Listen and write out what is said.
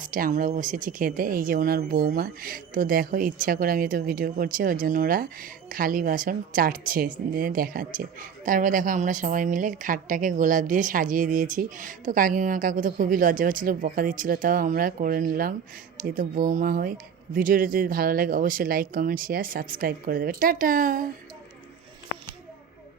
লাস্টে আমরা বসেছি খেতে, এই যে ওনার বৌমা। তো দেখো ইচ্ছা করে আমি তো ভিডিও করছি, ওর জন্য ওরা খালি বাসন চাটছে, দিয়ে দেখাচ্ছে। তারপর দেখো আমরা সবাই মিলে খাটটাকে গোলাপ দিয়ে সাজিয়ে দিয়েছি। তো কাকিমা কাকু তো খুবই লজ্জা পাচ্ছিলো, বকা দিচ্ছিলো, তাও আমরা করে নিলাম যেহেতু বৌমা হই। ভিডিওটা যদি ভালো লাগে অবশ্যই like, comment, share, subscribe করে দেবে। টাটা।